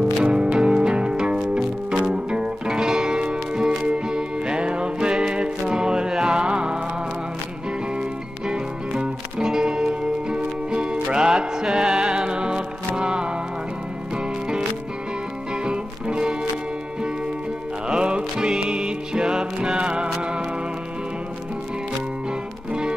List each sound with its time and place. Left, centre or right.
0.2 s music: right
8.5 s music: centre
15.6 s music: right
17.8 s music: right